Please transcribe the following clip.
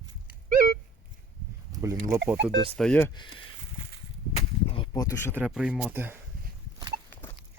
Блін, лопату достає. Лопату ще треба приймати.